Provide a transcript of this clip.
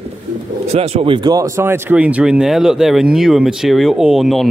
So that's what we've got. Side screens are in there. Look, they're a newer material or non.